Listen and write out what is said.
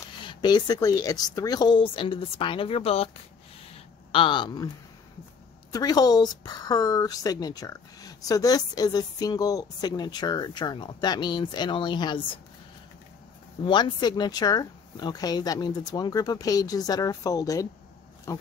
Basically, it's 3 holes into the spine of your book. 3 holes per signature. So this is a single signature journal. That means it only has one signature. Okay, that means it's one group of pages that are folded.